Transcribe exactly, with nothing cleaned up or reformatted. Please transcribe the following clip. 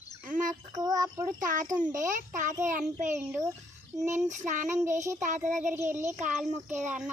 మాకు అప్పుడు తాత ఉండే, తాత చనిపోయిండు. నేను స్నానం చేసి తాత దగ్గరికి వెళ్ళి కాలు మొక్కేదాన్ని.